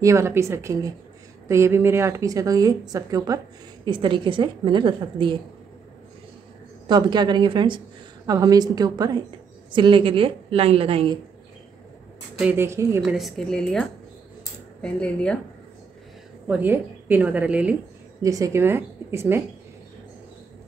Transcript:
ये वाला पीस रखेंगे। तो ये भी मेरे 8 पीस है, तो ये सबके ऊपर इस तरीके से मैंने रख दिए। तो अब क्या करेंगे फ्रेंड्स, अब हम इसके ऊपर सिलने के लिए लाइन लगाएंगे। तो ये देखिए, ये मैंने स्केल ले लिया, पेन ले लिया और ये पिन वगैरह ले ली, जिससे कि मैं इसमें।